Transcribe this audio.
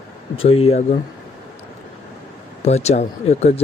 જોઈએ આગળ. ભચાઉ 1000.